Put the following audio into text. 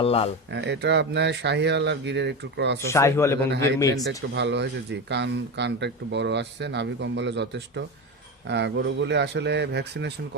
লাল। এটা আপনার শাহিওয়াল আর গিরের একটু ক্রস আছে, শাহিওয়াল এবং গির মিক্সড। একটু ভালো হয়েছে। জি, কানটা একটু বড় আসছে, নাভি কম্বলে যথেষ্ট। গরুগুলি আসলে ভ্যাকসিনেশন।